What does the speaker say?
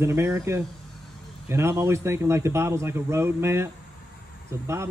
In America. And I'm always thinking like the Bible's like a road map. So the Bible